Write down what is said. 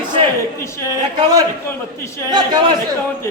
3100, 51, 51, 3200, 51. 51.